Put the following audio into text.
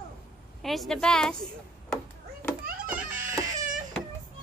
Here's the bus.